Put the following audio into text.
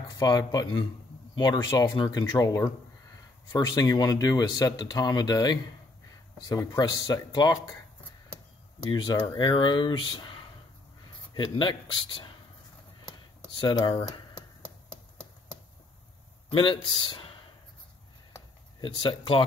5-button water softener controller. First thing you want to do is set the time of day. So we press set clock, use our arrows, hit next, set our minutes, hit set clock.